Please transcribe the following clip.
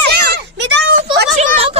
Me dá um, por favor.